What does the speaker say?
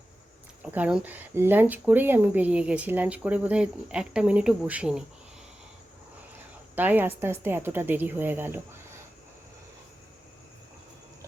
কারণ লাঞ্চ করেই আমি বেরিয়ে গেছি, লাঞ্চ করে বোধহয় একটা মিনিটও বসিনি, তাই আস্তে আস্তে এতটা দেরি হয়ে গেল।